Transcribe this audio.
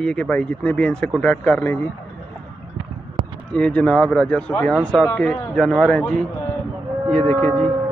कि भाई जितने भी इनसे कॉन्टैक्ट कर लें जी। ये जनाब राजा सुफियान साहब के जानवर हैं जी। ये देखें जी।